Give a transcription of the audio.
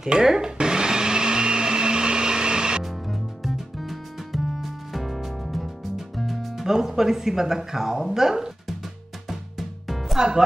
Vamos pôr em cima da calda. Agora